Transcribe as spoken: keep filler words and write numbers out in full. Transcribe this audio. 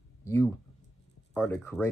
You are the creator.